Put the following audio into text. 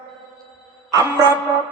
আমরা।